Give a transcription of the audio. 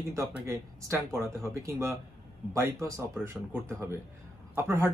কিন্তু আপনাকে স্ট্যান্ড পরাতে হবে কিংবা বাইপাস অপারেশন করতে হবে। আপনার হার্ট।